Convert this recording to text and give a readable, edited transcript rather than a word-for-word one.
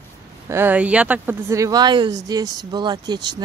Я так подозреваю, здесь была течная.